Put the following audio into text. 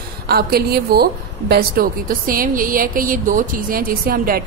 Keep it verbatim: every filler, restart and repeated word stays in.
आपके लिए वो बेस्ट होगी। तो सेम यही है कि ये दो चीज़ें हैं जिससे हम डाटा।